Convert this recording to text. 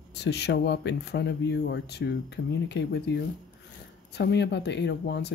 to show up in front of you or to communicate with you. Tell me about the Eight of Wands.